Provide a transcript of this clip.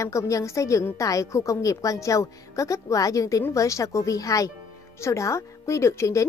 Công nhân xây dựng tại khu công nghiệp Quang Châu có kết quả dương tính với SARS-CoV-2. Sau đó, Quy được chuyển đến.